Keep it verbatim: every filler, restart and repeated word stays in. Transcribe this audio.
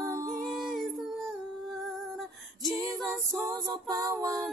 Is Lord. Jesus holds all power.